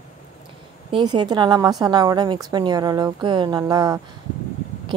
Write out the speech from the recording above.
இதையும் சேர்த்து நல்லா மசாலாவோட மிக்ஸ் பண்ணி வர அளவுக்கு நல்லா.